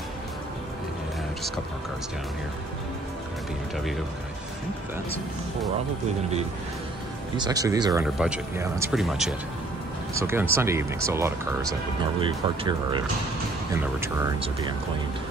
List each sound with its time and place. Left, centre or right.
7.3 s speech: centre